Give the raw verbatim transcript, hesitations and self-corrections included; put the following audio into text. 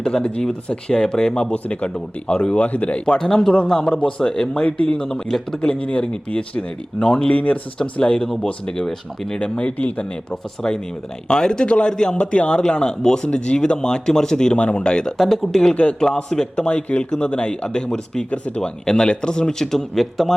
തന്റെ ജീവിത സഖിയായ പ്രേമ ബോസിനെ കണ്ടുമുട്ടി. അവർ വിവാഹിതരായി. പഠനം തുടർന്ന അമർ boss M I ടിയിൽ നിന്നും ഇലക്ട്രിക്കൽ എഞ്ചിനീയറിംഗിൽ P H D നേടി. നോൺ ലീനിയർ സിസ്റ്റംസിലായിരുന്നു ബോസിന്റെ ഗവേഷണം. പിന്നീട് എം I ടിയിൽ തന്നെ പ്രൊഫസറായി നിയമിതനായി. ആയിരത്തി തൊള്ളായിരത്തി അമ്പത്തി ആറിലാണ് ബോസിന്റെ ജീവിതം മാറ്റിമറിച്ച തീരുമാനമുണ്ടായത്. തന്റെ കുട്ടികൾക്ക് ക്ലാസ് വ്യക്തമായി കേൾക്കുന്നതിനായി അദ്ദേഹം ഒരു സ്പീക്കർ സെറ്റ് വാങ്ങി. എന്നാൽ എത്ര ശ്രമിച്ചിട്ടും വ്യക്തമായ